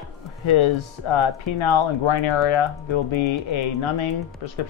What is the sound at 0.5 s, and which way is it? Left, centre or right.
Speech, left.